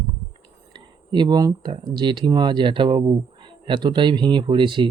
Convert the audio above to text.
এবং জেঠিমা জ্যাঠাবাবু এতটাই ভেঙে পড়েছে।